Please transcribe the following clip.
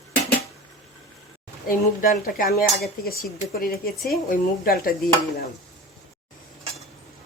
এই মুগ ডালটাকে আমি আগে থেকে সিদ্ধ করে রেখেছি, ওই মুগ ডালটা দিয়ে দিলাম।